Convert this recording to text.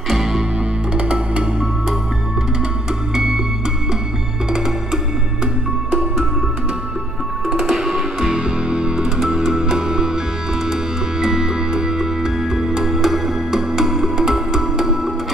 (no speech)